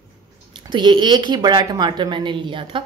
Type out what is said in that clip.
तो ये एक ही बड़ा टमाटर मैंने लिया था।